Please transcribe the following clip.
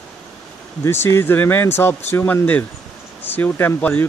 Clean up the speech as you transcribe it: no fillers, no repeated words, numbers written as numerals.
This is the remains of Shiv Mandir, Shiv Temple. You